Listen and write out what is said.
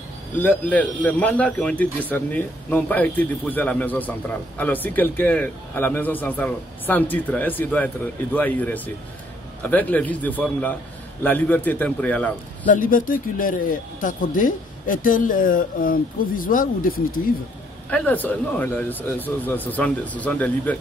Les mandats qui ont été décernés n'ont pas été déposés à la maison centrale. Alors si quelqu'un à la maison centrale sans titre, est-ce qu'il doit y rester? Avec les vices de forme là, la liberté est un préalable. La liberté qui leur est accordée est-elle provisoire ou définitive? Non, ce sont des libertés.